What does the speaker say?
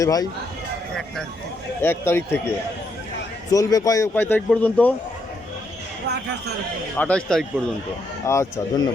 ভাই 1 তারিখ থেকে চলবে কয় তারিখ পর্যন্ত? 28 তারিখ পর্যন্ত। আচ্ছা, ধন্যবাদ।